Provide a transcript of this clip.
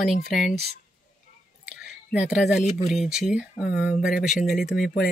Morning friends, जात्रा जाली बोरयेची, बऱ्या भशेन जाली. तुमी पळय.